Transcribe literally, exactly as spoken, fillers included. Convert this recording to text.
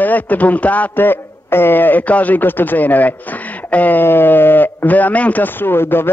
Sigarette puntate e, e cose di questo genere. È veramente assurdo.